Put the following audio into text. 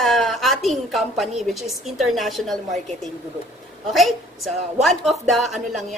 Ating company, which is International Marketing Group. Okay? So, one of the, ano lang yan,